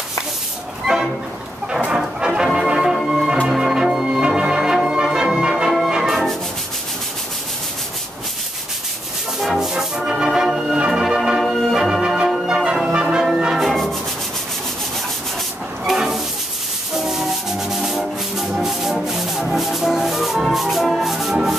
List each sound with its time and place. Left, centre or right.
0.9 s music: centre
9.4 s music: centre
12.6 s music: centre
13.5 s music: centre
15.8 s a sound: centre
16.9 s music: centre